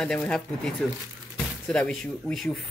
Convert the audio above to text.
And then we have potato, so that we should.